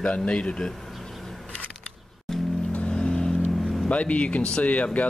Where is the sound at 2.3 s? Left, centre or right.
Centre.